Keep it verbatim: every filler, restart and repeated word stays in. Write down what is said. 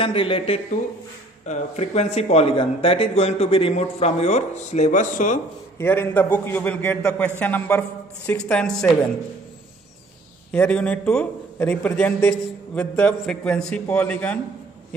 Related to uh, frequency polygon, that is going to be removed from your syllabus. So here in the book you will get the question number sixth and seventh. Here you need to represent this with the frequency polygon.